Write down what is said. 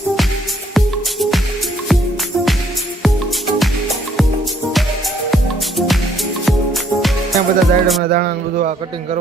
બધા દાડમના દાણા બધું આ કટિંગ.